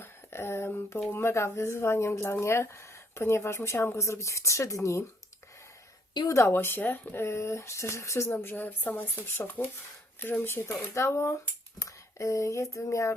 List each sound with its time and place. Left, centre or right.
0.0 s speech: left
6.3 s speech: left